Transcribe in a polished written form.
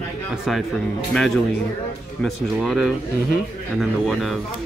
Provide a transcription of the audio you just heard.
Aside from Magileine, Messengelato, and then the one of